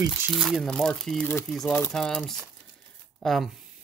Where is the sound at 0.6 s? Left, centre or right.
Centre.